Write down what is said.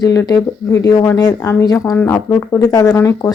Relative video মানে আমি যখন আপলোড করি তাদের অনেক কষ্ট।